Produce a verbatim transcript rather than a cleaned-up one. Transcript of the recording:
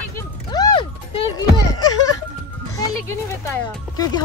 पहले क्यों नहीं बताया? क्योंकि।